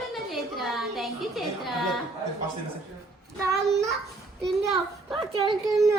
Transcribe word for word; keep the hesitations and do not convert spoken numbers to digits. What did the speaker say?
Chaitra, thank you Chaitra.